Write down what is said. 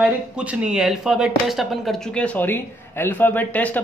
कुछ नहीं है। अल्फाबेट टेस्ट अपन कर चुके हैं, sorry alphabet test.